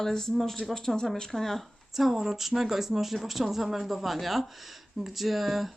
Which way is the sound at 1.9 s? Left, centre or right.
Centre.